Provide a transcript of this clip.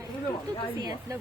သူ CS လုပ်။